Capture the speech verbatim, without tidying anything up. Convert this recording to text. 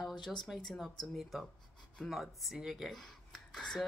I was just meeting up to meet up, not you get. So.